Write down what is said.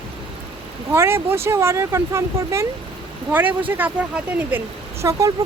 ঘরে বসে order confirm করবেন, ঘরে বসে কাপড় হাতে নেবেন। সকল।